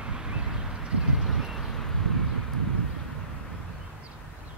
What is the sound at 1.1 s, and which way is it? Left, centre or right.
Boat, centre.